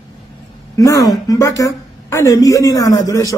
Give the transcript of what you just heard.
Now Mbaka a na-eme ihe niile na adoration.